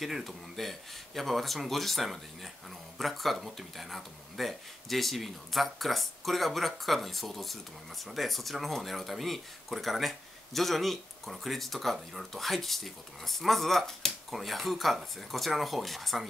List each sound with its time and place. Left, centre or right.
0.0 s speech: centre